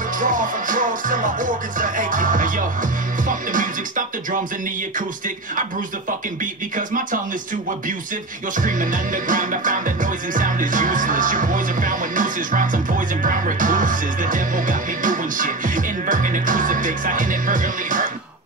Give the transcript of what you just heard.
Withdraw from drugs till our organs are aching. Hey yo, fuck the music, stop the drums and the acoustic. I bruise the fucking beat because my tongue is too abusive. You're screaming underground, I found that noise and sound is useless. Your boys are found with nooses, round some poison brown recluses. The devil got me doing shit, inverting a crucifix. I inadvertently hurt.